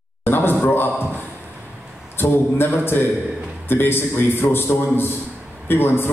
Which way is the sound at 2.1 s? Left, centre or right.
Left.